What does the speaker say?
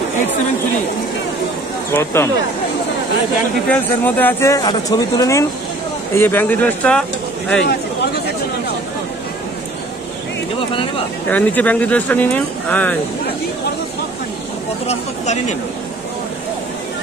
873। Gautam. এই bank details এর মধ্যে আছে, একটা ছবি তুলে নিন। এই যে ব্যাংক ডিটেলসটা, এই এবার নিচে ব্যাংক ডিটেলসটা নিয়ে নিন। এই। কত রাস্তা দাঁড়িয়ে নেবে।